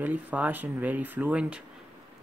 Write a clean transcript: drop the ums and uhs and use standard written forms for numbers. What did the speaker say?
Really fast and very fluent.